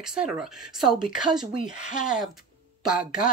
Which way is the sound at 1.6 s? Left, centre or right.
Left.